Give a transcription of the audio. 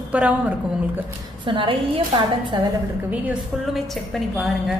சூப்பராகவும் இருக்கும் உங்களுக்கு. ஸோ நிறைய பேட்டர்ன்ஸ் அவைலபிள் இருக்குது. வீடியோஸ் ஃபுல்லுமே செக் பண்ணி பாருங்கள்.